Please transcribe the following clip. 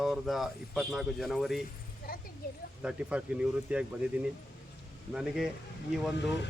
2024 ಜನವರಿ 31ಗೆ ನಿವೃತ್ತಿಯಾಗಿ ಬಂದಿದ್ದೀನಿ. ನನಗೆ ಈ ಒಂದು.